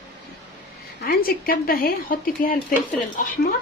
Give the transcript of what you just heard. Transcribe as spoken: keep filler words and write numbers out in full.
عندي الكبه اهي، هحط فيها الفلفل الأحمر.